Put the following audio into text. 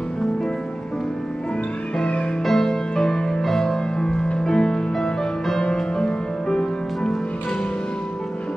(no speech)